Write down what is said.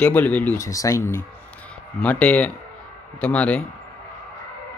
Stable value છે સાઇનની, માટે તમારે.